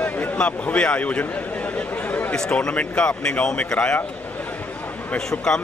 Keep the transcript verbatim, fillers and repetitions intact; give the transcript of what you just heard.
इतना भव्य आयोजन इस टूर्नामेंट का अपने गांव में कराया। मैं शुभकामनाएं।